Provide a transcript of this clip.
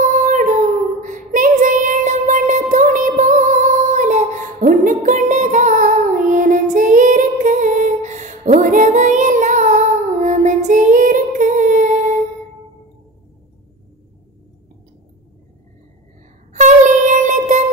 ஓடும் நெஞ்சை அள்ளும் வண்ண துணி போல ஒண்ணு கொண்டுதான் இணைஞ்சு இருக்கு, உறவு எல்லாம் அமைஞ்சு இருக்கு. அள்ளி அள்ளி.